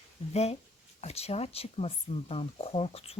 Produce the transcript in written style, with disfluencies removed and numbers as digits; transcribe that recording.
Ve açığa çıkmasından korktuğu.